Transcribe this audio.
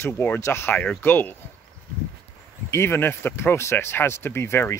Towards a higher goal, even if the process has to be very